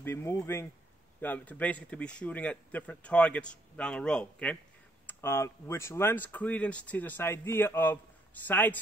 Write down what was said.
Be moving, to basically to be shooting at different targets down the road, okay? Which lends credence to this idea of side.